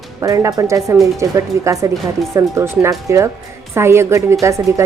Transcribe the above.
परांडा पंचायत समितीचे गट विकास अधिकारी संतोष नागटिळक, सहाय्यक गट विकास अधिकारी.